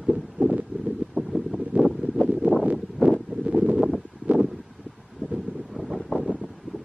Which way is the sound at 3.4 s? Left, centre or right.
Right.